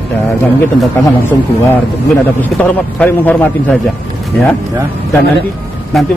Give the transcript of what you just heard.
Ya, nggak mungkin tanda tangan langsung keluar. Mungkin ada proses. Kita saling menghormatin saja, ya. Dan nanti.